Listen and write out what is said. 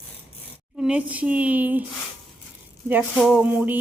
শুনেছি। দেখো মুড়ি।